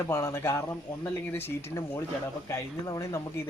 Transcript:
പാടാണ്. കാരണം ഒന്നല്ലെങ്കിൽ ഇത് ഷീറ്റിന്റെ മുകളിൽ ചാടും. അപ്പോൾ കഴിഞ്ഞ തവണയും നമുക്ക്.